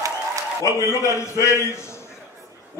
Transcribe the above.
When we look at his face,